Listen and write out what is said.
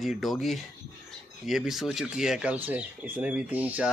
जी doggy ये भी सो चुकी है कल से, इसने भी 3-4।